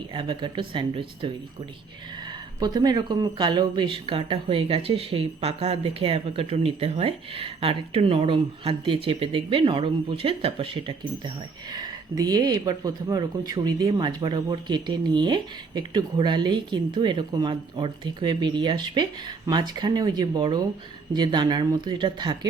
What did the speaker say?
Avocado sandwich তৈরি করি। প্রথমে এরকম কালো বেশ কাটা হয়ে গেছে, সেই পাকা দেখে অ্যাভোকাডো নিতে হয়, আর একটু নরম হাত দিয়ে চেপে দেখবে, নরম বুঝে তারপর সেটা কিনতে হয়। দিয়ে এবার প্রথমে ওরকম ছুরি দিয়ে মাঝ বরাবর কেটে নিয়ে একটু ঘোরালেই কিন্তু এরকম অর্ধেক হয়ে বেরিয়ে আসবে। মাঝখানে ওই যে বড় যে দানার মতো যেটা থাকে।